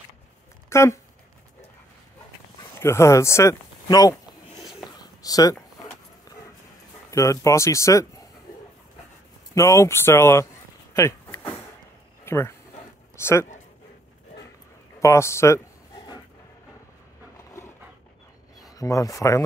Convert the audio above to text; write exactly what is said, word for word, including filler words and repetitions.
Come. Good. Sit. No. Sit. Good. Bossy, sit. No, Stella. Hey. Come here. Sit. Boss, sit. Come on, finally.